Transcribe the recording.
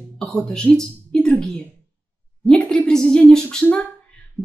Охота жить» и другие. Некоторые произведения Шукшина